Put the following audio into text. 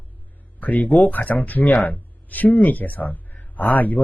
그리고 가장 중요한 심리 개선. 아, 이번